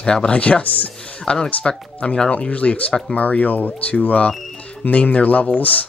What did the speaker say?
Have it, I guess. I don't usually expect Mario to name their levels.